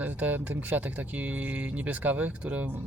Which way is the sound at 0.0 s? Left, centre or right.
Right.